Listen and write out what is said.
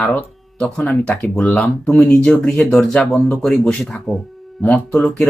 নারদ, তখন আমি তাকে বললাম, তুমি নিজ গৃহে দরজা বন্ধ করে বসে থাকো, মর্তলোকের।